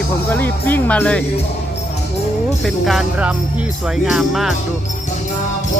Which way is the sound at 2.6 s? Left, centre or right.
Centre.